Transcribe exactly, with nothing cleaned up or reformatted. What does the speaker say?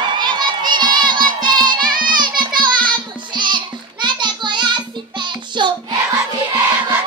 Egũtirĩ gũtĩra ĩtũ wa mũcere na ndengũ ya special.